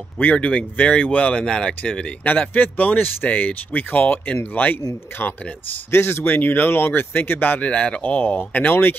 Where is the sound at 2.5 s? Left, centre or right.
Left.